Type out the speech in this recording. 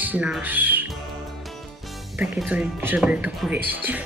Nasz takie coś, żeby to powiesić.